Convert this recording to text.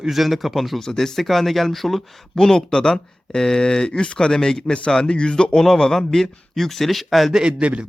Üzerinde kapanış olursa destek haline gelmiş olur. Bu noktadan üst kademeye gitmesi halinde %10'a varan bir yükseliş elde edilebilir.